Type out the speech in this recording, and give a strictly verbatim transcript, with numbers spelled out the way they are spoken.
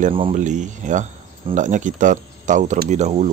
Kalian membeli ya, hendaknya kita tahu terlebih dahulu.